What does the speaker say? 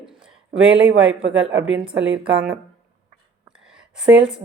வேலை வாய்ப்புகள் அப்படின்னு சொல்லியிருக்காங்க. சேல்ஸ்.